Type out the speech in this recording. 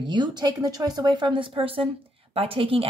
You taking the choice away from this person by taking